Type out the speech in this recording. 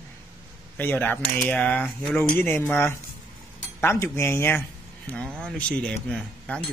Cây giò đạp này giao lưu với anh em 80.000 nha. Nó nước xi đẹp nè, 80.